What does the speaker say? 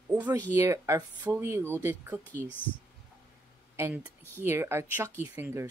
Over here are fully loaded cookies. And here are Chuckie fingers.